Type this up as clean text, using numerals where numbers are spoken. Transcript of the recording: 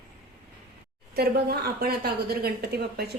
तर बघा, आपण आता अगोदर गणपती बाप्पाची.